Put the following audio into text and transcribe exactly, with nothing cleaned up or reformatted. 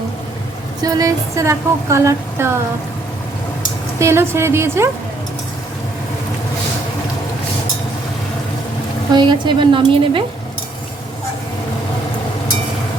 চলে এসছে দেখো কালারটা, তেলও ছেড়ে দিয়েছে। হয়ে গেছে, এবার নামিয়ে নেবে।